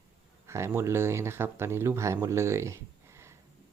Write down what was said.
หายหมดเลยนะครับ ตอนนี้รูปหายหมดเลย